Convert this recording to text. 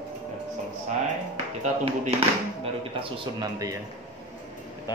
Selesai, kita tunggu dingin, baru kita susun nanti ya. Kita